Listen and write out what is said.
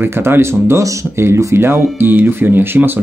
Rescatables son dos, Luffy Lau y Luffy Onigashima son